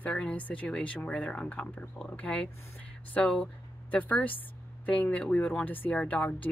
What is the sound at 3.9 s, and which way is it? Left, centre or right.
Speech, centre.